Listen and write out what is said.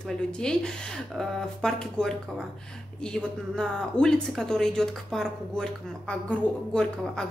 Людей в парке Горького. И вот на улице, которая идет к парку Горького,